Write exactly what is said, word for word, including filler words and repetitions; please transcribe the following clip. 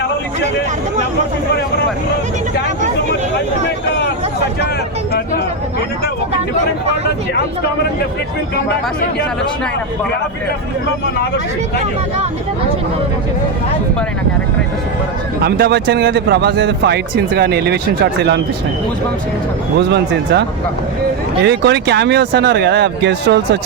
Thank you so much. Ultimate such ఏంటంటే ఒక different world. James Cameron definite will come back to India. Graphic from Nagarjuna. Thank you. Amitabh Bachchan గారు ఎలా చేశారు? Super అయిన character అయితే super అసలు. అమితాబ్ బచ్చన్ గారి, ప్రభాస్ గారి ఫైట్ సీన్స్ కానీ ఎలివేషన్ షాట్స్ ఎలా అనిపిస్తున్నాయి? Goose bump scenes. Goose bump సీన్సా? ఇది కొన్ని క్యామియోస్ అన్నారు కదా, గెస్ట్ రోల్స్.